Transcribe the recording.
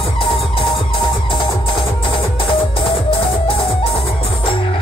(no speech)